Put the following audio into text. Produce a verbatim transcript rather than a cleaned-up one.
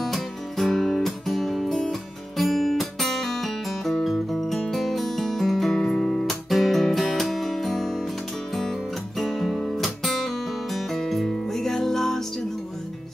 We got lost in the woods.